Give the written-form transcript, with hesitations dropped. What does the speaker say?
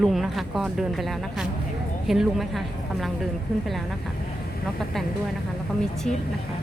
ลุงนะคะ ก็เดินไปแล้วนะคะ เห็นลุงไหมคะกำลังเดินขึ้นไปแล้วนะคะน้องป้าแตนด้วยนะคะ แล้วก็มีชีสนะคะ